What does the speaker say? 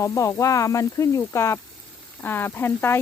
บอกว่ามันขึ้นอยู่กับ แผ่นตา